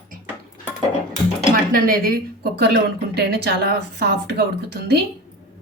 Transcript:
Mutton అనేది కుక్కర్లో వండుకుంటేనే చాలా సాఫ్ట్గా ఉడుకుతుంది.